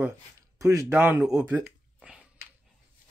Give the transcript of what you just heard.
Push down to open.